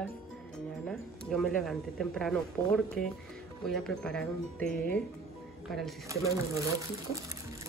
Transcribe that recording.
Mañana yo me levanté temprano porque voy a preparar un té para el sistema inmunológico.